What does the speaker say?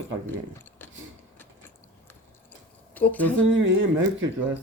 가지고. 꼭 교수님이 멸치 좋아했어.